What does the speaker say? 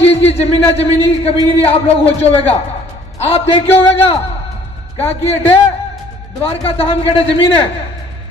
चीज की जमीना जमीनी की कमी नहीं आप लोग होचो होगा, आप देखे होगा कहा कि अठे द्वारका धाम के अठे जमीन है।